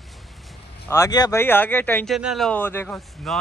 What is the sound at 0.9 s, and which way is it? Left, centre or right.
Speech, centre.